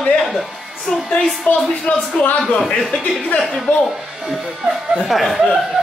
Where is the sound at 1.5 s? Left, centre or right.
Left.